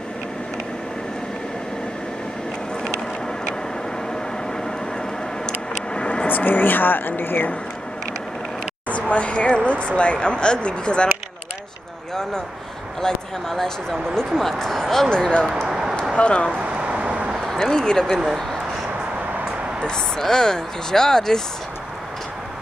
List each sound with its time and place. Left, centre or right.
5.9 s a sound: centre
6.2 s speech: left
8.8 s speech: left
13.0 s speech: centre
15.5 s a sound: centre
16.2 s speech: left
16.5 s a sound: right
17.6 s speech: centre
19.9 s speech: centre